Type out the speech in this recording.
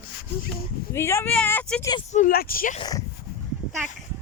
Widzowie, chcecie sturlać się? Tak.